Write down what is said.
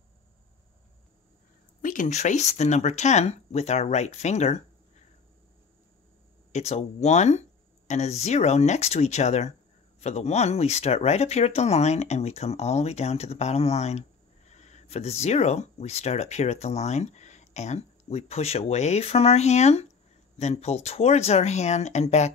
We can trace the number 10 with our right finger. It's a 1 and a 0 next to each other. For the 1, we start right up here at the line and we come all the way down to the bottom line. For the 0, we start up here at the line and we push away from our hand, then pull towards our hand and back.